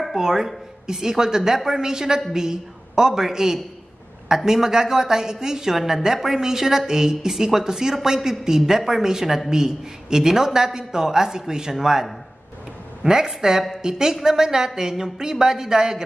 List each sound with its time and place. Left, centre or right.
0.1 s a woman's voice: centre